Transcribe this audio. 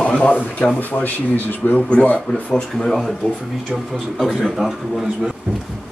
Part of the camouflage series as well. When it first came out, I had both of these jumpers. It comes in a darker one as well.